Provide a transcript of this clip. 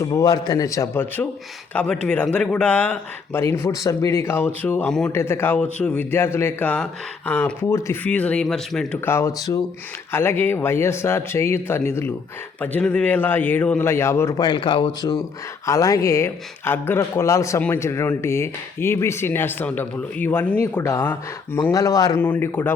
శుభవార్త అనే చెప్పచ్చు. కాబట్టి వీరందరూ కూడా మరి ఇన్పుట్ సబ్సిడీ కావచ్చు, అమౌంట్ అయితే కావచ్చు, విద్యార్థుల యొక్క పూర్తి ఫీజు రీయింబర్స్మెంట్ కావచ్చు, అలాగే వైఎస్ఆర్ చేయూత నిధులు 18,750 రూపాయలు కావచ్చు, అలాగే అగ్ర కులాలకు సంబంధించినటువంటి ఈబీసీ నేస్తం డబ్బులు, ఇవన్నీ కూడా మంగళవారం నుండి కూడా.